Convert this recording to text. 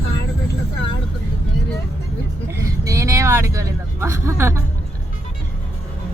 ఆడబిడ్డలతో ఆడుకుంది. నేనేం ఆడుకోలేదమ్మా.